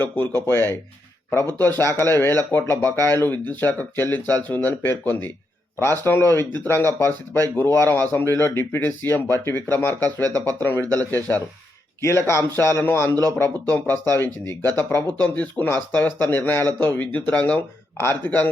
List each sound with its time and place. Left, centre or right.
0.0 s speech: left
12.0 s a man's voice: left; by 17.6 s centre
17.9 s speech: left